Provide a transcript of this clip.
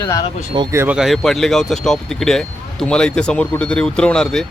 Okay, बघा, हे पडलेगावचा stop तिकडे आहे. तुम्हाला इथे समोर कुठेतरी उतरवणार ते.